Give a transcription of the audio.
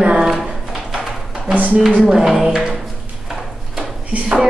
Nap and snooze away. She's very